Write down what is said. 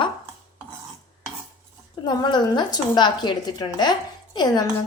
നമ്മളതൊന്ന് ചൂടാക്കി എടുത്തിട്ടുണ്ട്. ഇത് നമ്മൾ